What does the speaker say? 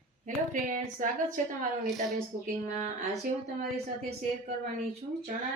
Hello friend, સ્વાગત છે તમારું નીતાબેન કુકિંગમાં. આજે હું તમારી સાથે શેર કરવાની છું ચણા.